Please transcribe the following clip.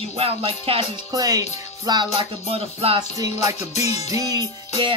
You out like Cassius Clay. Fly like a butterfly, sting like a BD. Yeah.